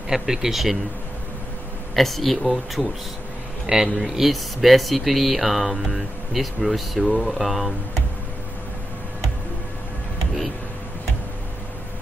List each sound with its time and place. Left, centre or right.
0.1 s speech: centre
2.0 s speech: centre